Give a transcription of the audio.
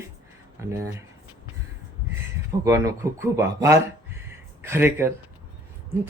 અને ભગવાનનો ખૂબ ખૂબ આભાર ખરેખર. હું.